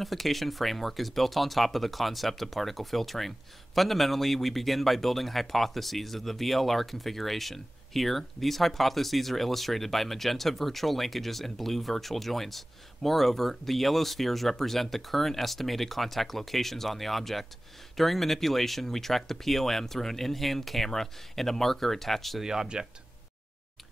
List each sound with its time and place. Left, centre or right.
0.0 s speech: centre
22.4 s speech: centre